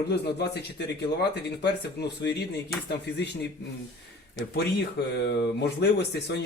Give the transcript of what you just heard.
Приблизно 24 кВт він вперся в, ну, своєрідний якийсь там фізичний поріг можливостей.